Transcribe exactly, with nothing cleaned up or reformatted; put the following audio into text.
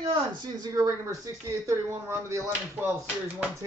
On C N C Break number sixty-eight thirty-one, we're on to the eleven twelve Series one.